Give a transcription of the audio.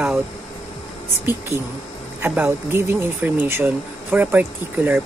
Speaking, about giving information for a particular